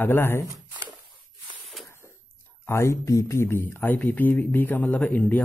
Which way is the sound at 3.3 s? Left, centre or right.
Left.